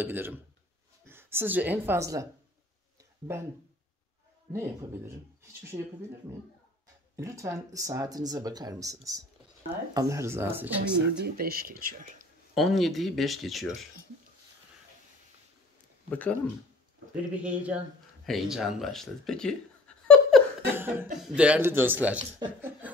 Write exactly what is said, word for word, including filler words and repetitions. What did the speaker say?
Yapabilirim? Sizce en fazla ben ne yapabilirim? Hiçbir şey yapabilir miyim? Lütfen saatinize bakar mısınız? Allah rızası için. on yedi beş geçiyor. on yediyi beş geçiyor. Bakalım mı? Böyle bir heyecan. Heyecan başladı. Peki. Değerli dostlar.